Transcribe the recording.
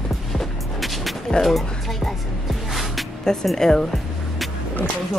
Uh-oh. That's an L.